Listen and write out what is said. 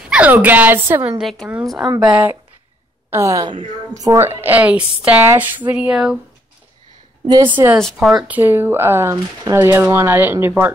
Hello guys, Seven Dickens. I'm back for a stash video. This is part two. I know the other one I didn't do part.